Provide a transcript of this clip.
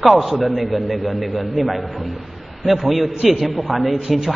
告诉了那个另外一个朋友，那个朋友借钱不还的，一听就。